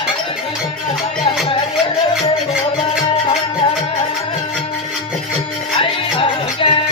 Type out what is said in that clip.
(no speech)